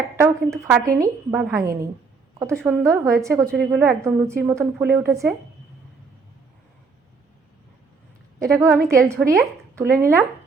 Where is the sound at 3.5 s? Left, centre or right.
Centre.